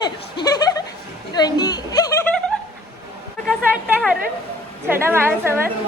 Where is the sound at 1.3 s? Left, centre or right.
Centre.